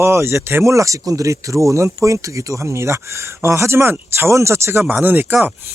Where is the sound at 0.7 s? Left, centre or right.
Right.